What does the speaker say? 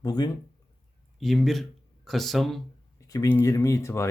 Bugün 21 Kasım 2020 itibariyle.